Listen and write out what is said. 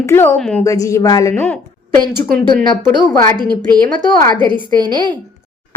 ఇంట్లో మూగజీవాలను పెంచుకుంటున్నప్పుడు వాటిని ప్రేమతో ఆదరిస్తేనే.